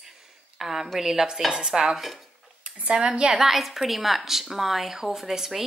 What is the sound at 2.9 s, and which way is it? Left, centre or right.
Speech, right.